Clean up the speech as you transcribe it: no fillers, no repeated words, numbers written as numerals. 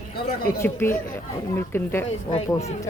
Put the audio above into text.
HP മിൽക്കിന്റെ opposite.